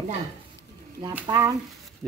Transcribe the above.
Udah. 8.